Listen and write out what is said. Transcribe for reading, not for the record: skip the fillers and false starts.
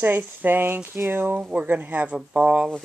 Say thank you. We're going to have a ball.